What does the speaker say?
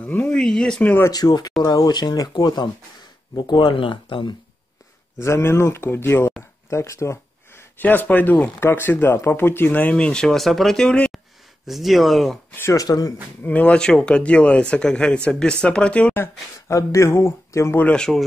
Ну и есть мелочевки, которая очень легко там, буквально там за минутку делаю. Так что сейчас пойду, как всегда, по пути наименьшего сопротивления. Сделаю все, что мелочевка делается, как говорится, без сопротивления. Оббегу, тем более, что уже.